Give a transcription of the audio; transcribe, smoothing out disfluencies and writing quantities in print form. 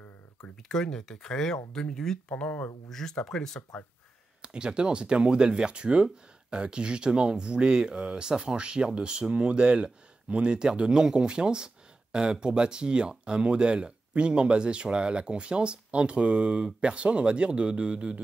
Que le Bitcoin a été créé en 2008 pendant ou juste après les subprimes. Exactement, c'était un modèle vertueux qui justement voulait s'affranchir de ce modèle monétaire de non-confiance pour bâtir un modèle uniquement basé sur la confiance entre personnes, on va dire, de